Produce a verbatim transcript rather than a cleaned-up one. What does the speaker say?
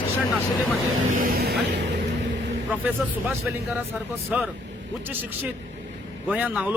शिक्षण नाशिल्लें म्हाजें आनी प्रोफेसर सुभाष वेलिंगकरा सारको सर, उच्च शिक्षीत, गोंयांत नांवलो.